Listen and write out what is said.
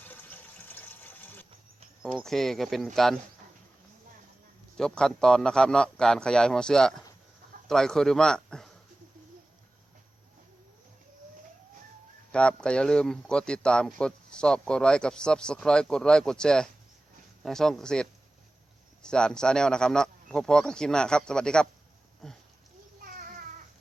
โอเคก็เป็นการ จบขั้นตอนนะครับเนาะการขยายหัวเชื้อ ไตรโคเดอร์มา ครับก็อย่าลืมกดติดตามกดชอบกดไลค์กับ Subscribe กดไลค์กดแชร์ ในช่องเกษตร อีสาน Channel นะครับเนาะพบกันคลิปหน้าครับ สวัสดีครับ